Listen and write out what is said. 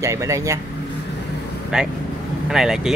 Chạy bên đây nha. Đấy, cái này là chỉ.